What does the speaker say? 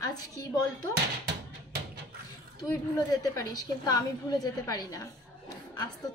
আজ কি বলতো? তুই ভুলে যেতে পারিস, কিন্তু আমি ভুলে যেতে পারি না। আজ তো।